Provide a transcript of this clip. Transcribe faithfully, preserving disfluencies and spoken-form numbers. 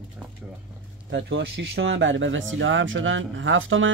پتوها شش تومن، بله، به وسیله هم شدن هفت تومن.